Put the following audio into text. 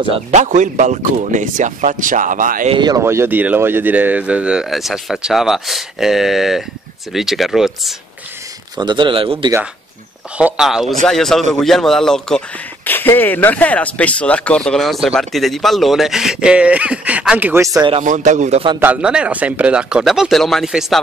Da quel balcone si affacciava, e io lo voglio dire, si affacciava Luigi Carrozzi, fondatore della Repubblica Ausa. Io saluto Guglielmo Dall'Occo, che non era spesso d'accordo con le nostre partite di pallone, e anche questo era Montaguto, fantastico, non era sempre d'accordo, a volte lo manifestava.